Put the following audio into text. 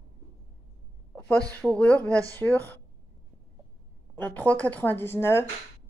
Fausse fourrure, bien sûr. À 3,99.